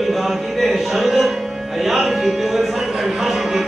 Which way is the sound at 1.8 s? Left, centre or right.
Centre.